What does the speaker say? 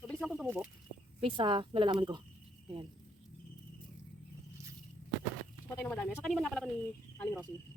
Mabilis lang itong tumubo. Based sa nalalaman ko. Ayan. Kuha tayo ng madami. So, taniman nga pala ito ni Aling Rosie.